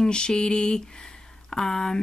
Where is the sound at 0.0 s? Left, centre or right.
Centre.